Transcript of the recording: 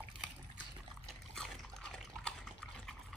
(no speech)